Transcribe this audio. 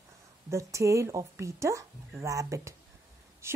The Tale of Peter Rabbit.